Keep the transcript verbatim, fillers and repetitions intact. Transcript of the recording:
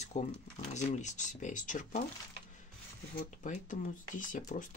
Ком земли себя исчерпал. Вот, поэтому здесь я просто